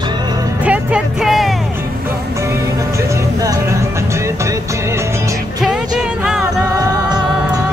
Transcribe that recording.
퇴퇴퇴. 퇴진하라.